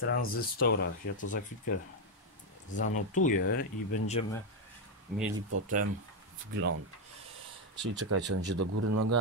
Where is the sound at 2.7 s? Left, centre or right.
Left.